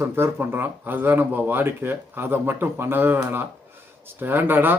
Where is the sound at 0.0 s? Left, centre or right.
Right.